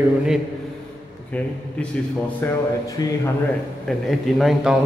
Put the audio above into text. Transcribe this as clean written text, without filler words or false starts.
Unit. Okay, this is for sale at 389,000.